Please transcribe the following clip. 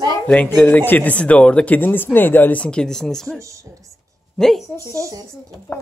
Renkleri de kedisi de orada. Kedinin ismi neydi? Alice'in kedisinin ismi? Ne?